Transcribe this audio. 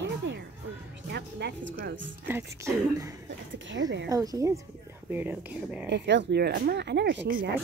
Care Bear. Oh, that feels gross. That's cute. It's a Care Bear. Oh, he is weirdo Care Bear. It feels weird. I never seen that.